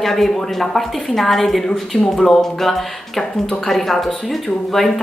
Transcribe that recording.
Che avevo nella parte finale dell'ultimo vlog che appunto ho caricato su YouTube.